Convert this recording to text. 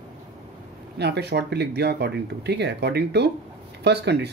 यहाँ पे शॉर्ट पे लिख दिया अकॉर्डिंग टू, ठीक है, according to first condition.